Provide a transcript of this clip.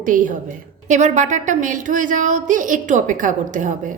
হবে। এবার বাটারটা মেল্ট হয়ে যাওয়া অবধি একটু অপেক্ষা করতে হবে।